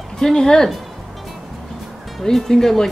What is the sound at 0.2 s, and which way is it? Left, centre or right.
Speech, centre.